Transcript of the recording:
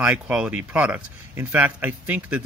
High quality product. In fact, I think the